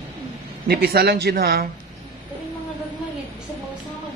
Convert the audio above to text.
Nipisa lang Jin ha. Kami mga gagmay, bisag mga sama.